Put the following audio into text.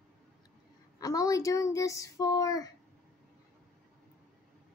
I'm only doing this for